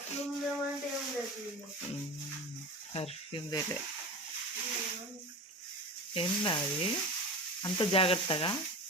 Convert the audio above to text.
Perfume తేలే. ఏందా అది అంత జాగ్రత్తగా?